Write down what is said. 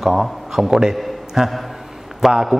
Không có đêm ha. Và cũng.